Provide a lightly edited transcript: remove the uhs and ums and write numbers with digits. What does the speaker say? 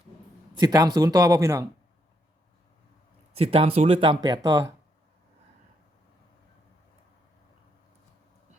สิตาม0ต่อบ่พี่น้อง สิตาม0หรือตาม8ต่อ